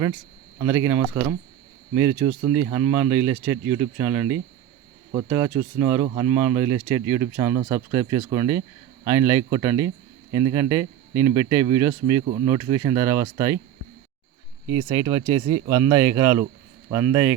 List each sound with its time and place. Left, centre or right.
0.6 s speech: centre
14.7 s speech: centre